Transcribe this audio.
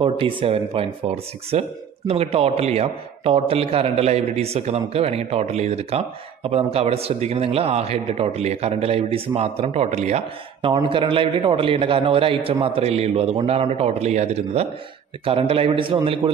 47.46. നമുക്ക് ടോട്ടൽ ചെയ്യാം. Total current liabilities ഒക്കെ നമുക്ക് വേണമെങ്കിൽ ടോട്ടൽ ചെയ്തെടുക്കാം. അപ്പോൾ നമുക്ക് അവിടെ ശ്രദ്ധിക്കുന്നത് നിങ്ങൾ ആ ഹെഡ് ടോട്ടൽ ചെയ്യുക, കറണ്ട് ലൈബിലിറ്റീസ് മാത്രം ടോട്ടൽ ചെയ്യുക. Non current liability total ചെയ്യേണ്ട, കാരണം ഒരു ഐറ്റം മാത്രമേ ഉള്ളൂ, അതുകൊണ്ടാണ് അവിടെ ടോട്ടൽ ചെയ്യാതിരുന്നത്. കറണ്ട് ലൈബിലിറ്റീസിൽ ഒന്നിൽ കൂടുതൽ.